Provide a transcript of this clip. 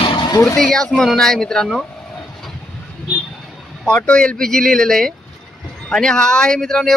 स्फूर्ती गॅस म्हणून आहे मित्रांनो. ऑटो LPG लिहिलेलं आहे आणि हा आहे मित्रांनो.